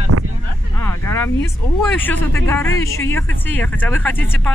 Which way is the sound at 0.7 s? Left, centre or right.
Centre.